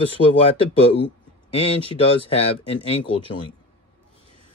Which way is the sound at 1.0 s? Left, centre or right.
Centre.